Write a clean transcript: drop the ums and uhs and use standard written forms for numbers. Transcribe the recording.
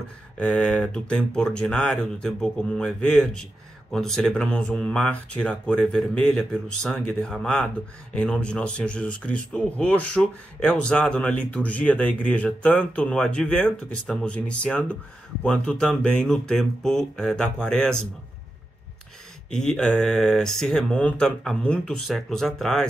Do tempo ordinário, do tempo comum é verde. Quando celebramos um mártir, a cor é vermelha pelo sangue derramado em nome de nosso Senhor Jesus Cristo. O roxo é usado na liturgia da igreja, tanto no advento, que estamos iniciando, quanto também no tempo da quaresma. E se remonta a muitos séculos atrás.